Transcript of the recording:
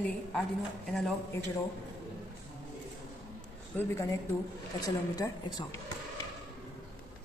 Arduino analog A0 will be connected to accelerometer X out.